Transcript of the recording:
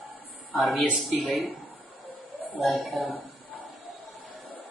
RVSP guide, like.